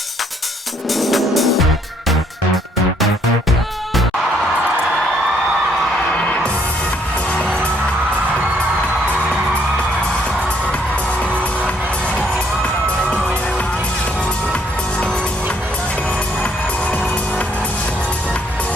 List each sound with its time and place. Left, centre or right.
0.9 s music: centre
6.1 s music: left